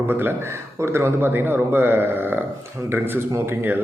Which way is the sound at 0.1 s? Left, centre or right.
Right.